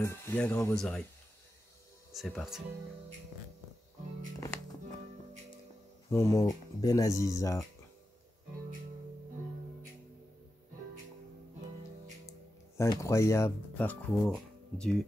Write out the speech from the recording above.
Bien grand vos oreilles. C'est parti. Momo Benaziza. L'incroyable parcours du